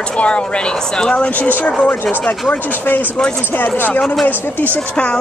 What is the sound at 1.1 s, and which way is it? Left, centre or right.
Speech, left.